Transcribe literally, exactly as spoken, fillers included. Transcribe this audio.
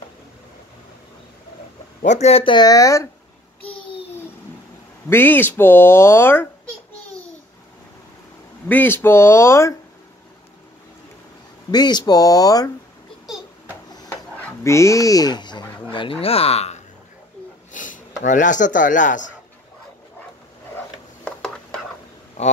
What letter? B. B is for? B. B is for? B is for? B. Galing nga. Oh, last na to, last.